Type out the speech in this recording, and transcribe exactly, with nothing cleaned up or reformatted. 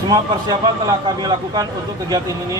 Semua persiapan telah kami lakukan untuk kegiatan ini.